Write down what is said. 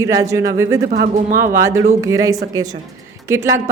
રાજ્યના વિવિધ ભાગોમાં વાદળો ઘેરાઈ શકે છે. કેટલાક.